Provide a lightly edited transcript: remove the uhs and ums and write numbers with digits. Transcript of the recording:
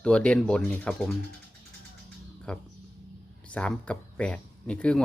ตัวเด่นบนนี่ครับผม ครับ 3 กับ 8 นี่คือ